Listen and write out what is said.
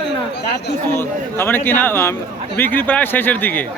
ও, তার মানে কিনা বিক্রি প্রায় শেষের দিকে।